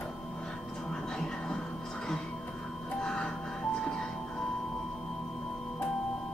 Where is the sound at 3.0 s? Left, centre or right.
Centre.